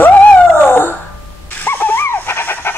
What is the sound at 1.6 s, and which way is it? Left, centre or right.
Dog, left.